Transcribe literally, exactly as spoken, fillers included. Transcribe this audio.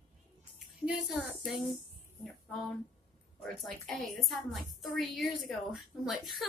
You guys have that thing on your phone where it's like, hey, this happened like three years ago. I'm like,